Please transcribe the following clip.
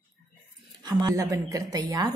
हमारा बनकर तैयार।